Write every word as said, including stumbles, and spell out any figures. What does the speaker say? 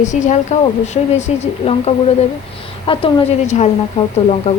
বেশি ঝাল খাও অবশ্যই বেশি লঙ্কা গুঁড়ো দেবে, আর তোমরা যদি ঝাল না খাও তো লঙ্কা।